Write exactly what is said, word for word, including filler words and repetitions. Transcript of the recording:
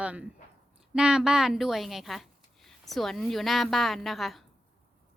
หน้าบ้านด้วยไงคะ สวนอยู่หน้าบ้านนะคะ